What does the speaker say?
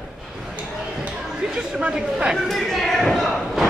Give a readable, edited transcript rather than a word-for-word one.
Is it just dramatic effect?